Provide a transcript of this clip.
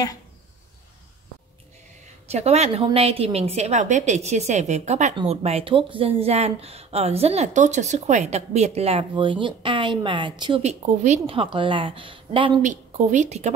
Chào các bạn, hôm nay thì mình sẽ vào bếp để chia sẻ với các bạn một bài thuốc dân gian rất là tốt cho sức khỏe, đặc biệt là với những ai mà chưa bị Covid hoặc là đang bị Covid thì các bạn.